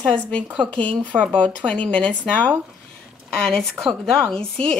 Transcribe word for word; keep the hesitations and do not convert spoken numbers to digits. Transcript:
Has been cooking for about twenty minutes now, and it's cooked down. You see,